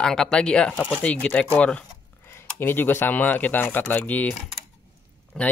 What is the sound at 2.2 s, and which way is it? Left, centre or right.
Speech, left.